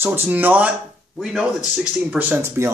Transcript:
So it's not, we know that 16% is beyond.